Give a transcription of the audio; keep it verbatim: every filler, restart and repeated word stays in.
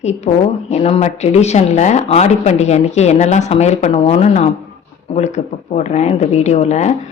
இப்போது நம்ம ட்ரெடிஷனில் ஆடி பண்டிகை அன்றைக்கி என்னெல்லாம் சமையல் பண்ணுவோன்னு நான் உங்களுக்கு இப்போ போடுறேன் இந்த வீடியோவில்.